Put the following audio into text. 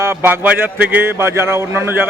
বাগবাজার থেকে বা যারা অন্যান্য জায়গা।